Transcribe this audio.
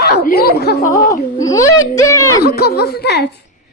Muhittin. Aha, kafası ters.